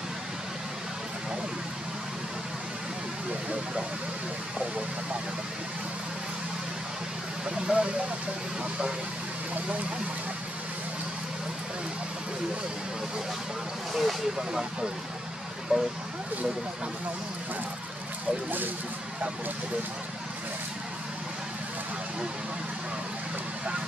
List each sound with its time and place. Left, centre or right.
7.4 s speech: right
13.9 s speech: centre
15.7 s speech: centre